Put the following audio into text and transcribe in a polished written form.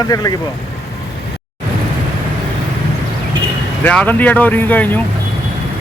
തിയേറ്ററിലേക്ക് പോകാം. രാഗം തിയേറ്റർ ഒരുങ്ങി കഴിഞ്ഞു.